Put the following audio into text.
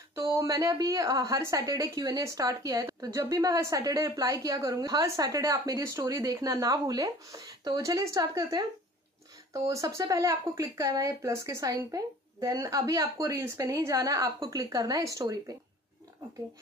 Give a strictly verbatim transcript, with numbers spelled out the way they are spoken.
तो मैंने अभी हर Saturday Q and A start किया है, तो जब भी मैं हर सैटरडे रिप्लाई किया करूंगी, हर सैटरडे आप मेरी स्टोरी देखना ना भूलें। तो चलिए स्टार्ट करते हैं। तो सबसे पहले आपको क्लिक करना है प्लस के साइन पे, then अभी आपको रील्स पे नहीं जाना, आपको क्लिक करना है स्टोरी पे। ओके।